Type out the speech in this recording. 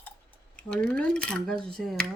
얼른 담가주세요.